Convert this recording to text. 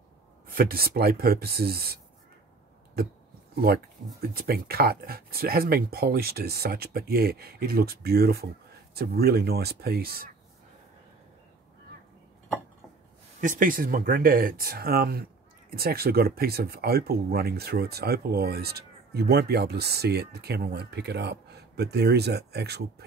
For display purposes, like, it's been cut. It hasn't been polished as such, but yeah, it looks beautiful. It's a really nice piece. This piece is my granddad's. It's actually got a piece of opal running through it. It's opalized. You won't be able to see it. The camera won't pick it up. But there is an actual